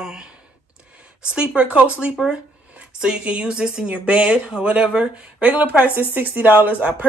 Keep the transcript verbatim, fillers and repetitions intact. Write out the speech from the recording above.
Sleeper, co-sleeper. So you can use this in your bed or whatever. Regular price is sixty dollars. I